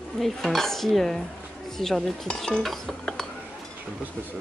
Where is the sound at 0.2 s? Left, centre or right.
Centre.